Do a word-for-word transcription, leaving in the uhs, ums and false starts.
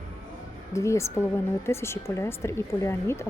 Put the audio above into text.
Дві з половиною тисячі поліестер і поліамід.